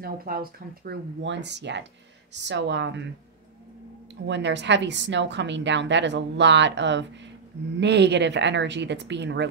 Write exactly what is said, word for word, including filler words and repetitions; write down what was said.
Snowplows come through once yet. So, um, when there's heavy snow coming down, that is a lot of negative energy that's being released.